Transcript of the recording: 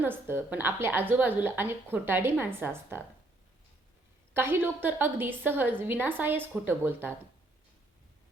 नसतं, पण आपल्या आजूबाजूला अनेक खोटारडी माणसं असतात. काही लोक तर अगदी सहज विनासायास खोटं बोलतात.